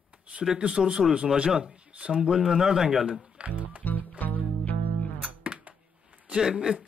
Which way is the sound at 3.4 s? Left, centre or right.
Right.